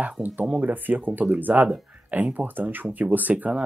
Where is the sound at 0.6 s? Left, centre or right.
Right.